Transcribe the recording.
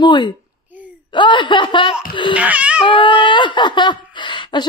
Mui.